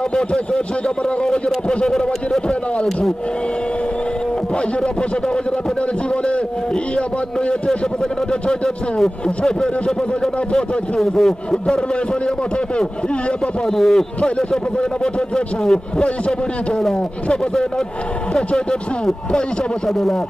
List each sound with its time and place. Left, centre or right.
0.1 s a man's voice: left
8.3 s a man's voice: left
11.0 s a man's voice: centre
13.7 s a man's voice: centre
14.2 s a man's voice: left
18.3 s a man's voice: left
19.9 s speech: centre